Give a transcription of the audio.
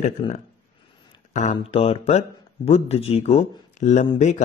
रखना। आमतौर पर बुद्ध जी को लंबे।